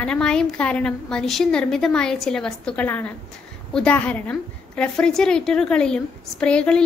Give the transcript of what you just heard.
പ്രധാനമായും കാരണം മനുഷ്യനിർമ്മിതമായ ചില വസ്തുക്കളാണ്. ഉദാഹരണം, റഫ്രിജറേറ്ററുകളിലും സ്പ്രേകളിലും.